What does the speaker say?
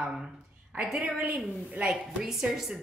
I didn't really like research the